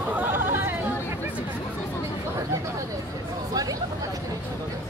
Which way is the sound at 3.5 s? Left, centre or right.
Right.